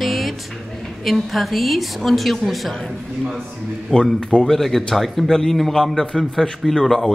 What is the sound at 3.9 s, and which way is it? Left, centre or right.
Speech, centre.